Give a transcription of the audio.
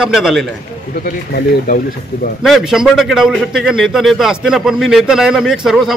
कापण्यात आलेलं आहे. कुठंतरी मला डावलू शकते बा. नाही, 100% डावलू शकते की नेता नेता असते ना, पण मी नेता नाही ना, मी एक सर्वसामान्य.